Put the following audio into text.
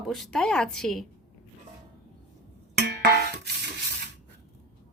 অবস্থায় আছে।